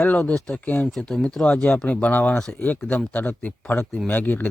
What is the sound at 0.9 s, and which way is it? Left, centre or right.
Speech, centre.